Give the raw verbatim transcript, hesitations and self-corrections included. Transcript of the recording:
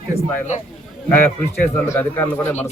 స్థాయిలో ఆ, కృషి చేసినందుకు అధికారులు కూడా మన.